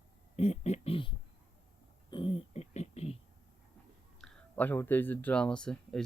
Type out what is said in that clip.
পার্শ্ববর্তী এই যে ড্রাম আছে, এই।